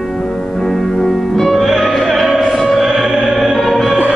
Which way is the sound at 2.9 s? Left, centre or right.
Centre.